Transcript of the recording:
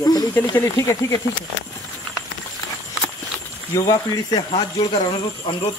चलिए चलिए चलिए, ठीक है ठीक है ठीक है। युवा पीढ़ी से हाथ जोड़कर अनुरोध।